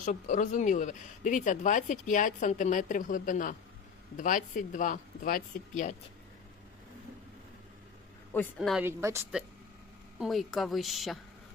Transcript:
Щоб розуміли ви. Дивіться, 25 сантиметрів глибина. 22, 25. Ось навіть, бачите, мийка вища.